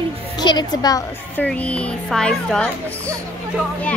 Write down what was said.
Kid, it's about 35 ducks. Yeah.